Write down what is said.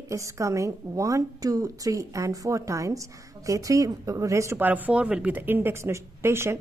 Is coming 1, 2, 3 and 4 times. Okay, 3 raised to power of 4 will be the index notation.